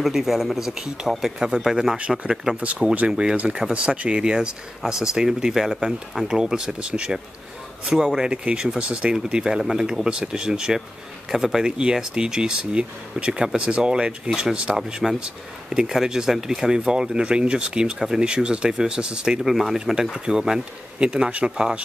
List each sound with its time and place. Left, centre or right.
0.0 s speech: centre